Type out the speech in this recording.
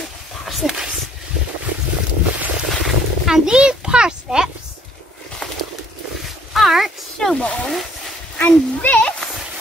Parsnips. And these parsnips aren't snowballs. And this